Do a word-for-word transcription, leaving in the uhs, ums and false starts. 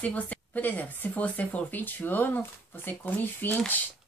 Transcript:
Se você, por exemplo, se você for vinte anos, você come vinte.